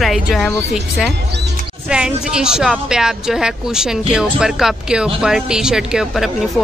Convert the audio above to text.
Price जो है वो फिक्स है। फ्रेंड्स, इस शॉप पे आप जो है कुशन के ऊपर, कप के ऊपर, टी शर्ट के ऊपर अपनी।